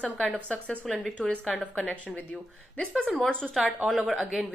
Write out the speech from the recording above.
Some kind of successful and victorious kind of connection with you. This person wants to start all over again.